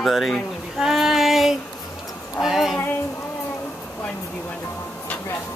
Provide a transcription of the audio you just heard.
Everybody. Hi. Hi. Wine would be wonderful. Red.